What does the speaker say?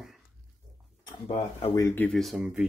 But I will give you some